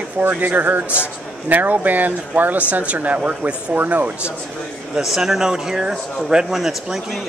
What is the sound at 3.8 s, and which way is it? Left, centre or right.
Speech, right.